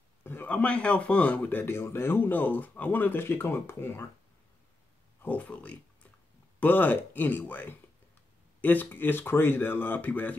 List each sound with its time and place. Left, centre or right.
0.2 s a man's voice: left
0.5 s speech: centre; by 4.1 s left
5.2 s speech: centre